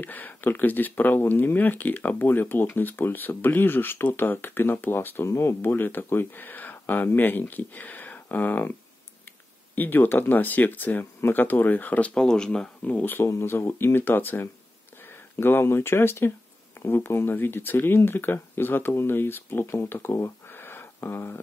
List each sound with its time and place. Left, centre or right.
0.0 s speech: left
9.8 s speech: left
12.1 s speech: centre
12.8 s speech: left